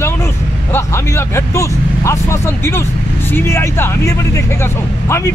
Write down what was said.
ल्याउनुहोस् र हामीलाई भेट्नुहोस्, आश्वासन दिनुहोस्। सीबीआई त हामीले पनि देखेका छौँ, हामी।